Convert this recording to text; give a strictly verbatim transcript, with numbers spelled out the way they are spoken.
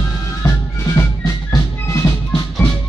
(no speech)